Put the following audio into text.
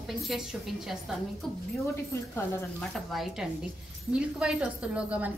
Open చేసి చూపించేస్తాను మీకు. బ్యూటిఫుల్ కలర్ అనమాట, వైట్ అండి, మిల్క్ వైట్ వస్తుందిగా మనకి.